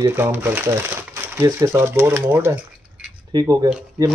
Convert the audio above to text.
ये काम करता है। ये इसके साथ दो रिमोट है, ठीक हो गया। ये।